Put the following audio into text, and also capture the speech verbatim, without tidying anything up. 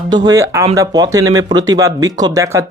বাধ্য হয়ে আমরা পথে নেমে প্রতিবাদ বিক্ষোভ দেখাচ্ছি।